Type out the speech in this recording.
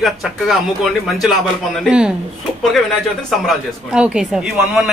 చక్కగా అమ్ముకోండి, మంచి లాభాలు పొందండి. సూపర్ గా వినాయక చవితిని సంబరాలు చేసుకోండి. Okay sir. ఈ 119.